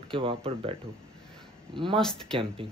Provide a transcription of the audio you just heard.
के वहाँ पर बैठो, मस्त कैंपिंग।